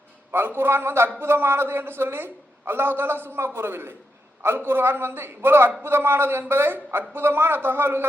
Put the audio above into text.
அல் குர்ஆன் வந்து அற்புதமானது என்று சொல்லி அல்லாஹ் தஆலா சும்மா கூறவில்லை. அல் குர்ஆன் வந்து இவ்வளவு அற்புதமானது என்பதை அற்புதமான தகவல்கள்.